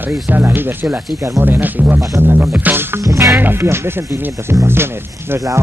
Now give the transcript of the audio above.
Risa, la diversión, las chicas morenas y guapas, atracón de con exaltación de sentimientos y pasiones. No es la